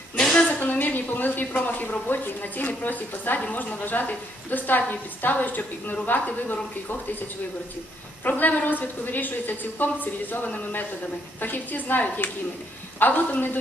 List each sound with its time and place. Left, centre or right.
0.4 s a woman's voice: left
8.2 s a woman's voice: left